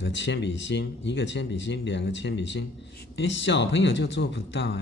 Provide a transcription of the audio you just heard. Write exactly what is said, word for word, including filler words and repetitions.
个铅笔芯，一个铅笔芯，两个铅笔芯，哎，小朋友就做不到。